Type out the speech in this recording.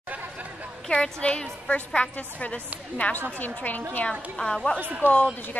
Kara, today was first practice for this national team training camp. What was the goal? Did you